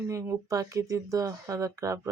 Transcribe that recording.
ಉಪ್ಪು ಹಾಕಿದ್ದಿದ್ದು ಅದಕ್ಕೆ.